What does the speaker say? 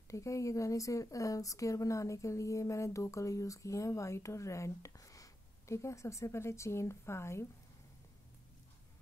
ठीक है, ये ग्रैनी स्क्वायर बनाने के लिए मैंने दो कलर यूज़ किए हैं, वाइट और रेड। ठीक है, सबसे पहले चेन 5।